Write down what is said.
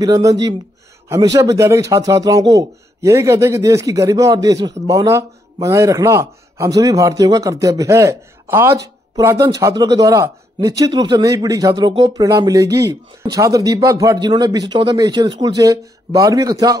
अभिनंदन जी हमेशा विद्यालय के छात्र छात्राओं को यही कहते हैं कि देश की गरिमा और देश में सद्भावना बनाए रखना हम सभी भारतीयों का कर्तव्य है। आज पुरातन छात्रों के द्वारा निश्चित रूप से नई पीढ़ी के छात्रों को प्रेरणा मिलेगी। छात्र दीपक भट्ट, जिन्होंने 2014 में एशियन स्कूल से 12वीं कक्षा।